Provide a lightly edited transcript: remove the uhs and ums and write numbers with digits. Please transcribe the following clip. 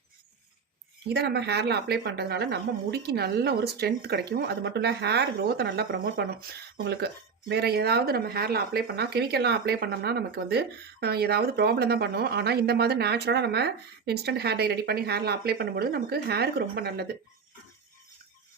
இதை நம்ம ஹேரில் அப்ளை பண்ணுறதுனால நம்ம முடிக்கு நல்ல ஒரு ஸ்ட்ரென்த் கிடைக்கும். அது மட்டும் இல்லை, ஹேர் க்ரோத்தை நல்லா ப்ரமோட் பண்ணும். உங்களுக்கு வேறு ஏதாவது நம்ம ஹேரில் அப்ளை பண்ணால், கெமிக்கல்லாம் அப்ளை பண்ணோம்னா நமக்கு வந்து ஏதாவது ப்ராப்ளம் தான் பண்ணும். ஆனால் இந்த மாதிரி நேச்சுரலாக நம்ம instant hair dye ready பண்ணி ஹேரில் அப்ளை பண்ணும்போது நமக்கு ஹேருக்கு ரொம்ப நல்லது.